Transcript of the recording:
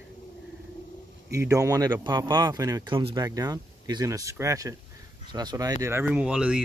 You don't want it to pop off and it comes back down, he's gonna scratch it. So that's what I did. I removed all of these.